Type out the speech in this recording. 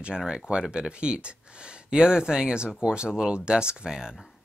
Generate quite a bit of heat. The other thing is, of course, a little desk fan.